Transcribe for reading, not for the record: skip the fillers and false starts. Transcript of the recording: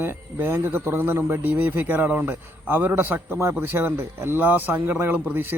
ബാങ്കൊക്കെ തുടങ്ങുന്നതിന് മുമ്പേ DYFIക്കാരവിടെ അവരുടെ ശക്തമായ പ്രതിഷേധമുണ്ട്. എല്ലാ സംഘടനകളും.